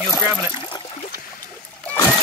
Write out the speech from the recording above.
Neil's grabbing it.